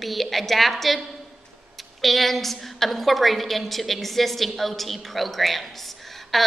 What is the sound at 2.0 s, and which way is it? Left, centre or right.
A woman's voice, centre.